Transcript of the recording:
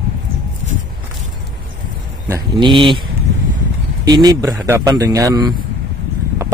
Nah, ini berhadapan dengan apa?